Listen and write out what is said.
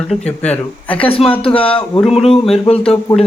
చెప్పారు. అకస్మాత్తుగా ఉరుములు మెరుపులతో కూడిన.